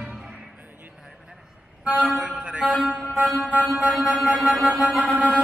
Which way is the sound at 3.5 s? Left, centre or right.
Centre.